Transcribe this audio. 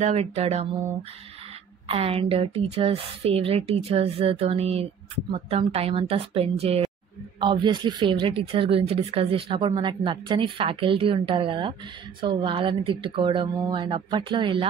పెట్టడము and teachers, favourite టీచర్స్తోని మొత్తం time అంతా స్పెండ్ చేయడం. Obviously favourite teacher గురించి డిస్కస్ చేసినప్పుడు మనకు నచ్చని ఫ్యాకల్టీ ఉంటారు కదా, సో వాళ్ళని తిట్టుకోవడము అండ్ అప్పట్లో ఎలా.